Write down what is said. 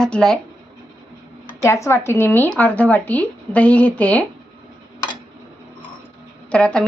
घातलाय. त्याच वाटीने मी अर्ध वाटी दही घेते. तर आता मी